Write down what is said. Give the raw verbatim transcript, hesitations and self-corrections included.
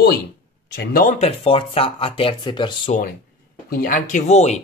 Voi, cioè non per forza a terze persone. Quindi anche voi.